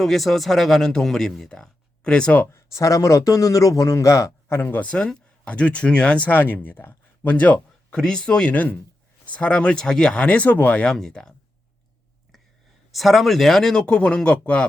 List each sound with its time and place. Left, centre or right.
0.0 s speech: centre
2.5 s speech: left
4.4 s speech: left
4.9 s speech: centre
7.9 s speech: centre
10.8 s speech: centre
12.9 s speech: centre
13.8 s speech: centre